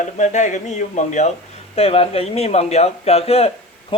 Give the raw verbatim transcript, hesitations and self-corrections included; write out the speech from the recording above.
เมืองไทยก็มีอยู่หม่องเดียวไต้หวันก็มีหม่องเดียวก็คือ